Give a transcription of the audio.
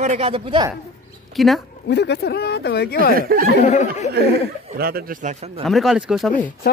गरेको आज पूजा? किन? उता कस्तो रातो भयो, के भयो? रातो ड्रेस लाग्छ नि त। हाम्रै कलेजको सबै।